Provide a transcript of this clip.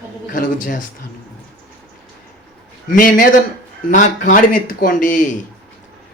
కలుగు చేస్తాను. మీ మీద నా కాడిని ఎత్తుకోండి.